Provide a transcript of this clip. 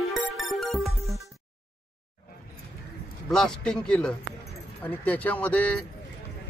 Blasting केलं आणि त्याच्यामध्ये.